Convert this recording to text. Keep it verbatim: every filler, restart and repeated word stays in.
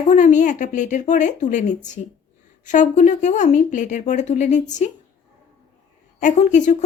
এখন আমি একটা প্লেটের পরে তুলে নিচ্ছি। সবগুলোকেও আমি প্লেটের পরে তুলে নিচ্ছি। এখন কিছুক্ষণ।